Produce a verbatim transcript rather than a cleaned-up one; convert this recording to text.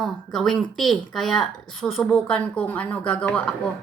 Gawing tea. Kaya susubukan kong ano, gagawa ako.